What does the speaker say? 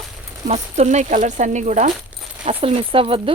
మస్తున్నాయి colours అన్నీ కూడా, అసలు మిస్ అవ్వద్దు.